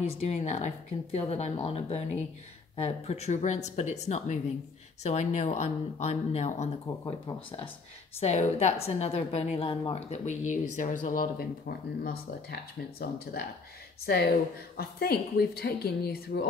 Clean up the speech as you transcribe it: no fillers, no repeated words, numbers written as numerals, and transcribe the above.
He's doing that, I can feel that I'm on a bony protuberance, but it's not moving. So I know I'm now on the coracoid process. So that's another bony landmark that we use. There is a lot of important muscle attachments onto that. So I think we've taken you through